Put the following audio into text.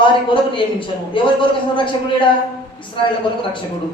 వారి కొరకు నియమించాను. ఎవరి కొరకు అసలు రక్షకుడు? ఇశ్రాయేలు కొరకు రక్షకుడు.